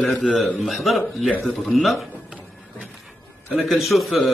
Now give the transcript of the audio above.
لهذا المحضر اللي عطيته لنا، أنا كنشوف.